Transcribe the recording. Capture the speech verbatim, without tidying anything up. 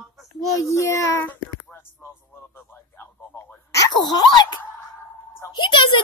Well, yeah. Your breath smells a little bit like alcohol. Alcoholic? He doesn't.